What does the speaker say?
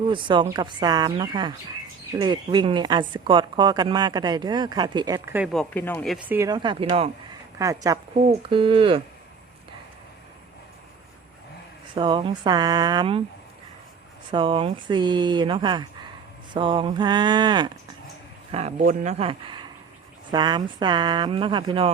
รูด2กับ3เนาะค่ะ เลขวิ่งนี่อาจจะกอดคอกันมากก็ได้เด้อค่ะ ที่แอดเคยบอกพี่น้อง FC เนาะค่ะพี่น้องค่ะจับคู่คือ23 24เนาะค่ะ25ค่ะบนเนาะค่ะ33เนาะค่ะพี่น้อง